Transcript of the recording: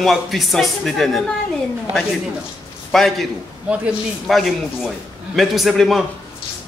Ak pisans Letènèl. Pa enkyete w. Pa enkyete w. Montre m li. M pa gen moutre w anyen. Men tou senpleman.